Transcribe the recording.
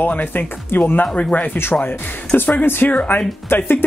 And I think you will not regret if you try it. This fragrance here, I think